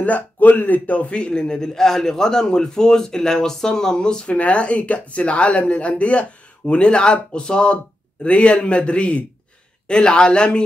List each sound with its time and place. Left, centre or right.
0.0 s a man's voice: left